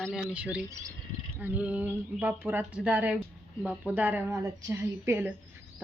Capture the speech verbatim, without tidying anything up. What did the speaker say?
ज्ञानेश्वरी आणि बापू रात्री दाऱ्या बापू दाऱ्या मला चहाही पेलं.